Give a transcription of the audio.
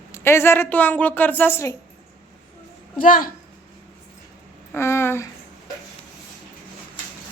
ए जा रे, तू आंघोळ कर, जा श्री, जा. हां.